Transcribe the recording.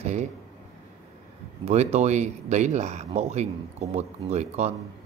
Thế. Với tôi, đấy là mẫu hình của một người con.